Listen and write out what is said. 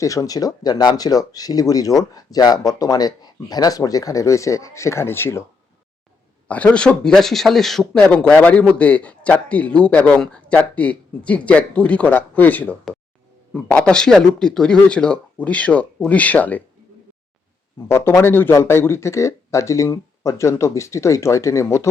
Station ছিল, যার নাম ছিল শিলিগুড়ি রোড, যা বর্তমানে ভেনাস মোড় যেখানে রয়েছে সেখানে ছিল। 1882 সালে শুকনা এবং গয়াবাড়ির মধ্যে 4টি লুপ এবং 4টি জিগজ্যাগ তৈরি করা হয়েছিল। বাতাসিয়া লুপটি তৈরি হয়েছিল 1919 সালে। বর্তমানে নিউ জলপাইগুড়ি থেকে দার্জিলিং পর্যন্ত বিস্তৃত এই টয় ট্রেনের মধ্য।